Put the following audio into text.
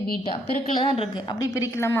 Beta பெருக்கில் தான் இருக்குது. அப்படி பிரிக்கலாமா?